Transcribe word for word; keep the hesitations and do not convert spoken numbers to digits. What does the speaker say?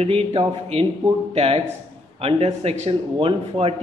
Credit of input tax under section one forty.